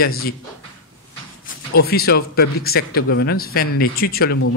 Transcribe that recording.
Office of Public Sector Governance fer enn letid sur le moman.